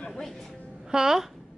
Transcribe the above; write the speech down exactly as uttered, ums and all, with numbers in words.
Wait. Huh?